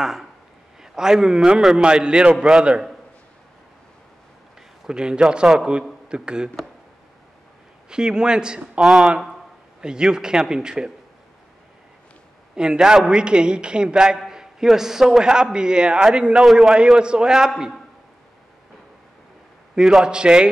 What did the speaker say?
I remember my little brother. He went on a youth camping trip. And that weekend he came back. He was so happy, and I didn't know why he was so happy.